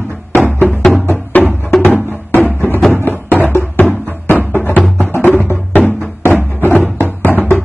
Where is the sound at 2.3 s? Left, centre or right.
Left.